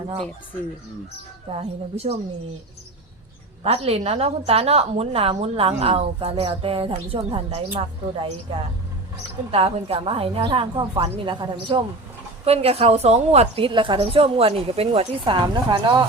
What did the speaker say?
เนาะ 84 ก็ให้ท่านผู้ชมนี่ตัดเลนเอาเนาะคุณตาเนาะหมุนหน้าหมุนหลังเอาก็แล้วแต่ท่านผู้ชมท่านใดมักตัวใดก็คุณตาเพิ่นก็มาให้แนวทางความฝันนี่แหละค่ะท่านผู้ชม เพิ่นก็เข้าสองงวดติดแล้วค่ะท่านผู้ชมงวดนี้ก็เป็นงวดที่สามนะคะเนาะ